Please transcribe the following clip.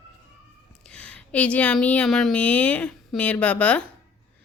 এই যে আমি, আমার মেয়ে, মেয়ের বাবা।